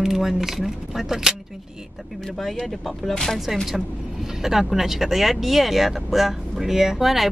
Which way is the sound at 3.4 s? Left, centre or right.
Centre.